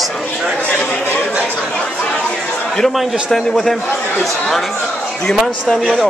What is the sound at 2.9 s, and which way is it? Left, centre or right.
A man's voice, centre.